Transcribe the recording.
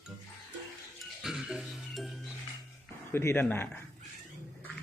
พื้นที่ด้านหน้า